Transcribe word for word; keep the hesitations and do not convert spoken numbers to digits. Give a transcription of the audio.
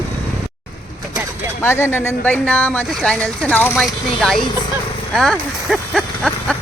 माझ्या ननंदबाईंना माझ्या चॅनलचं नाव माहीत नाही गाईज. हा.